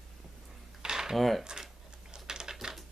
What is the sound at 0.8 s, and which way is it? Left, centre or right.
Cutlery, centre.